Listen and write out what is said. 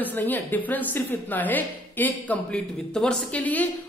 नहीं है, डिफरेंस सिर्फ इतना है, एक कंप्लीट वित्त वर्ष के लिए।